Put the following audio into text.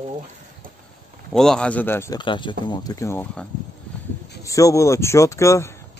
Валлахь, хьажа дац, тӀекхаьчча Тимур туькана ваха. Всё было чётко.